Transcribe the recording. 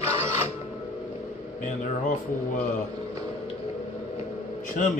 Man, they're awful chummy.